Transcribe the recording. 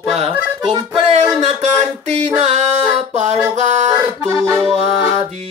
Compré una cantina para ahogar tu adiós.